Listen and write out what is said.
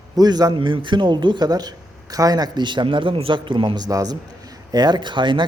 Bu yüzden mümkün olduğu kadar kaynaklı işlemlerden uzak durmamız lazım. Eğer kaynak